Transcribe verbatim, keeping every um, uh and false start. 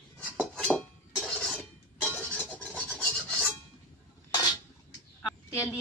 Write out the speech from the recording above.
তেল দিয়ে।